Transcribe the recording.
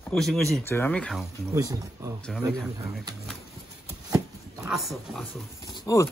恭喜恭喜！这还没看过，恭喜啊！这还没看，还没看。巴适巴适哦。